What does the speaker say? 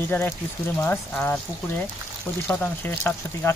Litre এক piece করে মাছ। আর পুকুরে প্রতি শতাংশে 700 থেকে